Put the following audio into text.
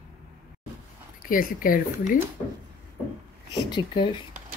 देखिए ऐसे carefully sticker.